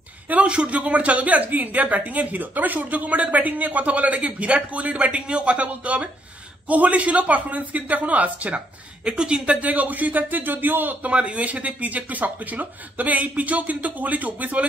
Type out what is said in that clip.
এবং সূর্যকুমার যাদবই আজকে India batting এর হিরো। তবে সূর্যকুমারের ব্যাটিং নিয়ে কথা বলার আগে বিরাট কোহলির ব্যাটিং নিয়েও কথা বলতে হবে। কোহলি ছিল পারফরমেন্স কিন্তু এখনো আসছে না, একটু চিন্তার জায়গা অবশ্যই থাকছে। যদিও তোমার ইউএসএ তে পিচ একটু শক্ত ছিল, তবে এই পিচেও কিন্তু কোহলি 24 বলে